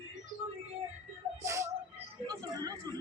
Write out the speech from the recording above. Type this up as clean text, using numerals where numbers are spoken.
லூசு விடு, லூசு விடு.